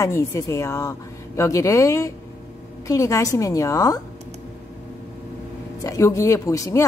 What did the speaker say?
있으세요. 여기를 클릭하시면요. 자, 여기에 보시면.